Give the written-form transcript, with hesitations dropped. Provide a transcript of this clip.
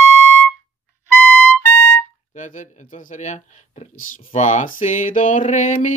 Entonces sería fa, si, do, re, mi.